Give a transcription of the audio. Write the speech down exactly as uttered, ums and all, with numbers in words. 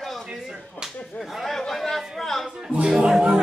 All right, one last round.